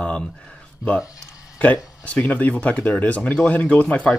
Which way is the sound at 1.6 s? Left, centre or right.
Left.